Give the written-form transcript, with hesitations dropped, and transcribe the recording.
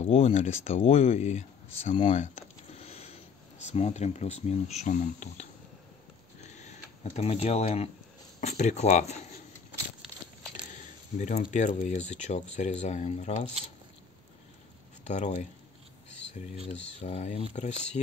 На листовую и само это. Смотрим плюс-минус, что нам тут. Это мы делаем в приклад. Берем первый язычок, срезаем раз, второй срезаем красиво.